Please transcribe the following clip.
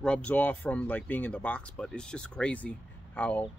rubs off from like being in the box, but it's just crazy how